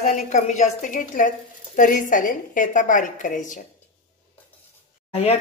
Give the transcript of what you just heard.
आणि कमी जास्त घेतलं तरी चालेल. हे आता बारीक करायचे. या.